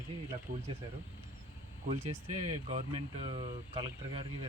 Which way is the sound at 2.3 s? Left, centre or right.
Right.